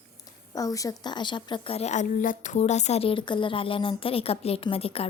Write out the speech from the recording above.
पाहू शकता, अशा प्रकारे आलूला थोडासा रेड कलर आल्यानंतर एका प्लेटमध्ये काढू.